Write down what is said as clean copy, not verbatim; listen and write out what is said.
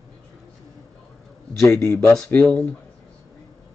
J.D. Busfield.